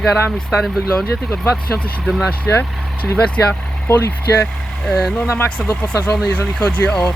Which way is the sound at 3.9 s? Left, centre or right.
Left.